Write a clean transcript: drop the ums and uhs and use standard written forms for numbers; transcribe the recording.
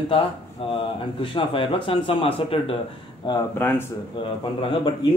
And Krishna Fireworks and some assorted brands பண்ணுறாங்க. But.